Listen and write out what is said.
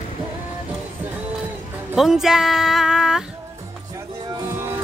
봉자.